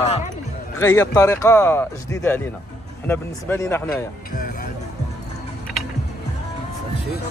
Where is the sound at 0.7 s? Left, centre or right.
Centre.